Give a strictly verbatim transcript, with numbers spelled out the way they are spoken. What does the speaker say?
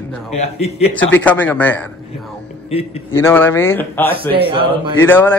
No. Yeah, yeah. To becoming a man. No. You know what I mean? I think so. Stay out of my You know what I